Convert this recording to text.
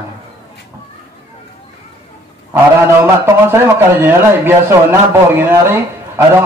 Harana umak tong on sajo mangkarejo ni alai, biasona borngin ari adong.